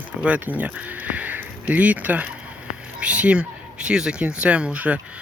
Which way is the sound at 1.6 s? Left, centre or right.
Right.